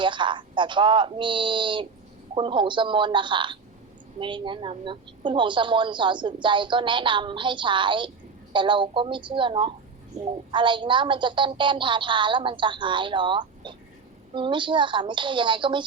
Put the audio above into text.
อะค่ะ แต่ก็มีคุณหงสมนนะคะ ไม่ได้แนะนำนะคุณหงสมนสอสุดใจก็แนะนำให้ใช้ แต่เราก็ไม่เชื่อเนาะ อะไรนะมันจะแต้มแต้มทาทาแล้วมันจะหายเหรอ ไม่เชื่อค่ะ ไม่เชื่อยังไงก็ไม่